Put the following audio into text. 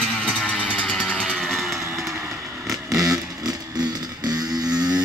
(no speech)